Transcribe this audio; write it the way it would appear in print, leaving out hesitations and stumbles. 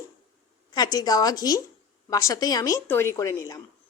খাঁটি গাওয়া ঘি বাসাতেই আমি তৈরি করে নিলাম।